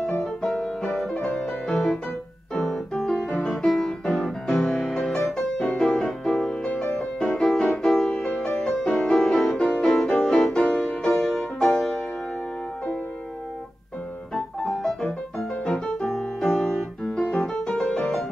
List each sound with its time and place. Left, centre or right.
0.2 s music: centre
2.5 s piano: centre
4.6 s music: centre
11.1 s music: centre
14.3 s music: centre